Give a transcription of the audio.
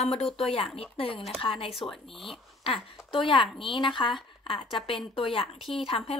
เรามาดูตัวอย่างนิดนึงนะคะในส่วนนี้อ่ะตัวอย่างนี้นะคะอาจจะเป็นตัวอย่างที่ทำให้